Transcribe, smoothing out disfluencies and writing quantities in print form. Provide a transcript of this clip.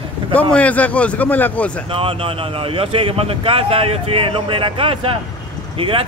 ¿Cómo es esa cosa? ¿Cómo es la cosa? No, no, no, no. Yo soy el que mando en casa, yo soy el hombre de la casa. Y gracias.